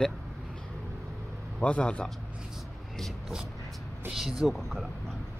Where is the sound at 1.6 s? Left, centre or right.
Left.